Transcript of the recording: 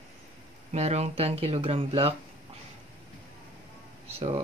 Merong 10 kg block. So,